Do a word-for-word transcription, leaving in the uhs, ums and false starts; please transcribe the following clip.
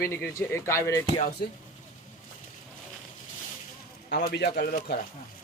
નીકળી છે. એક આ વેરાયટી આવશે. આમાં બીજા કલરો ખરા.